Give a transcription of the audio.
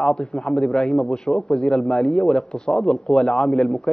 عاطف محمد إبراهيم أبو شوك وزير المالية والاقتصاد والقوى العاملة المكلف.